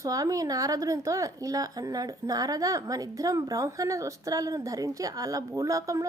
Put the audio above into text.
స్వామి నారదునితో ఇలా అన్నాడు. నారద, మనిద్దరం బ్రాహ్మణ వస్త్రాలను ధరించి అలా భూలోకంలో